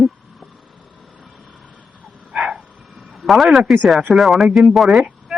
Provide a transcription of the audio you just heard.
ভালোই লাগতেছে আসলে অনেকদিন পরে।